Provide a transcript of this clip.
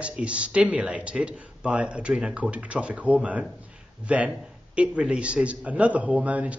Is stimulated by adrenocorticotrophic hormone, then it releases another hormone into